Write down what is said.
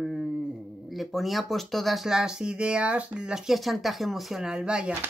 Le ponía pues todas las ideas, le hacía chantaje emocional, vaya.